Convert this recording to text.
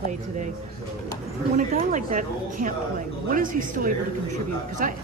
Play today. When a guy like that can't play, what is he still able to contribute? Because